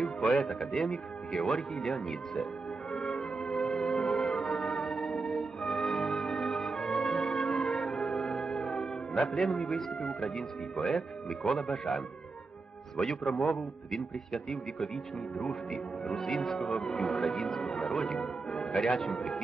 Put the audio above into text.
Поет-академік Георгій Леонідзе. На пленумі виступив український поет Микола Бажан. Свою промову він присвятив віковічній дружбі грузинського і українського народів, гарячим.